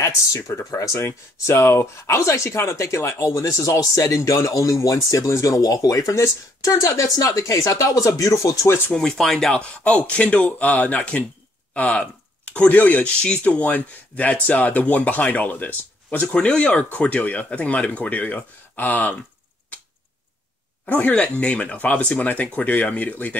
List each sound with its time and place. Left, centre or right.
0.0 s speech: left
0.9 s speech: left
3.3 s speech: left
8.6 s speech: left
8.9 s speech: centre
9.6 s speech: left
16.3 s speech: centre
21.1 s speech: centre